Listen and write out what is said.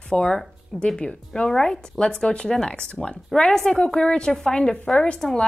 For debut. All right, let's go to the next one. Write a SQL query to find the first and